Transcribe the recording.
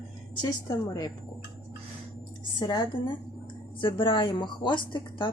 Чистимо рибку. Зсередини забираємо хвостик та